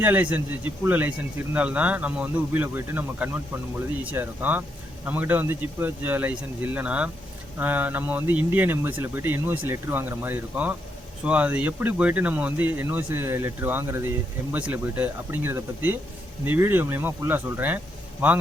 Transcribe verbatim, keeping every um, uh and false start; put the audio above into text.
India licence, ஜிப்புள்ள licence இருந்தால்தான் நம்ம வந்து உபியில் போயிட்டு நம்ம கன்வெர்ட் பண்ணும்பொழுது ஈஸியாக இருக்கும். நம்மக்கிட்ட வந்து ஜிப்பு லைசன்ஸ் இல்லைன்னா ஆஹ், நம்ம வந்து இந்தியன் எம்பசியில் போயிட்டு என்ஓசி லெட்ரு வாங்குற மாதிரி இருக்கும். ஸோ அது எப்படி போயிட்டு நம்ம வந்து என்ஓசி லெட்ரு வாங்குறது எம்பசியில் போயிட்டு அப்படிங்கிறத பற்றி இந்த வீடியோ மூலியமாக ஃபுல்லாக சொல்கிறேன். வாங்க.